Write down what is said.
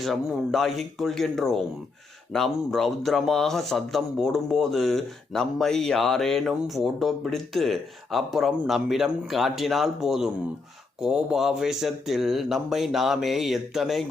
உண்டாக்கிக் கொள்கின்றோம். நம் ரௌத்ரமாக சத்தம் போடும்போது நம்மை யாரேனும் போட்டோ பிடித்து அப்புறம் நம்மிடம் காட்டினால் போதும். கோபாவேசத்தில் நம்மை நாமே எத்தனை.